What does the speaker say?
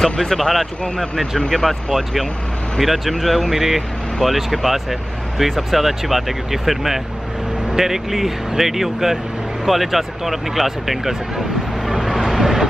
Subway से बाहर आ चुका हूँ, मैं अपने जिम के पास पहुँच गया हूँ। मेरा जिम जो है वो मेरे कॉलेज के पास है, तो ये सबसे ज़्यादा अच्छी बात है क्योंकि फिर मैं डायरेक्टली रेडी होकर कॉलेज जा सकता हूँ और अपनी क्लास अटेंड कर सकता हूँ।